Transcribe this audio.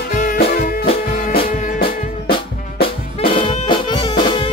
(no speech)